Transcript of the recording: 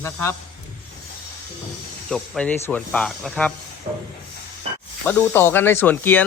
นะครับ จบไปในส่วนปากนะครับ มาดูต่อกันในส่วนเกียร์